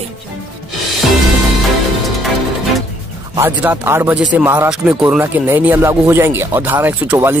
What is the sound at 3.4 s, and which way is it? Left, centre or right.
Speech, centre.